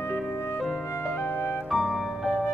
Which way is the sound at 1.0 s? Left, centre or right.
Left.